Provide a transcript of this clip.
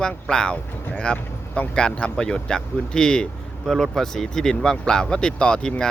ว่างเปล่านะครับ ต้องการทำประโยชน์จากพื้นที่เพื่อลดภาษีที่ดินว่างเปล่าก็ติดต่อทีมงาน